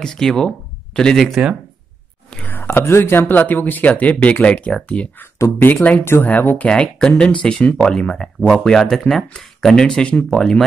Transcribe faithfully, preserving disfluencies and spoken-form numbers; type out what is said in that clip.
किसकी है वो, चलिए देखते हैं। अब जो एग्जांपल आती है वो किसकी आती है, बेकलाइट की आती है। तो बेकलाइट जो है वो क्या है, कंडेंसेशन पॉलीमर है, वो आपको याद रखना है, कंडेंसेशन पॉलीमर।